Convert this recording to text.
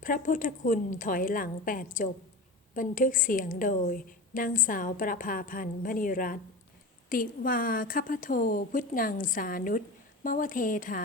พระพุทธคุณถอยหลัง8จบ บันทึกเสียงโดย นางสาวประภาพันธ์ มณีรัตน์ ติวาคพโทพุทธังสานุตมวเทถา